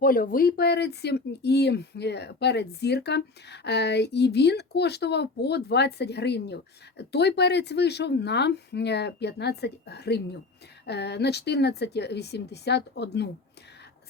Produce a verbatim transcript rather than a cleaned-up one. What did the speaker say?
Польовий перець і е, перець зірка, е, і він коштував по двадцять гривнів. Той перець вийшов на е, п'ятнадцять гривнів, е, на чотирнадцять вісімдесят одну.